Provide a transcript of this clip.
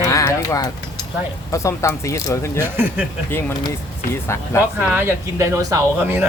หาอาหารดีกว่า ใช่ เพราะส้มตำสีสวยขึ้นเยอะ จริงมันมีสีสันหลาก พ่อค้าอยากกินไดโนเสาร์ก็มีนะ